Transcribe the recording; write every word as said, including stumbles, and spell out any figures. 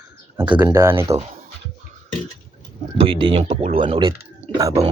Ang kagandahan nito, pwede niyong pakuluan ulit habang.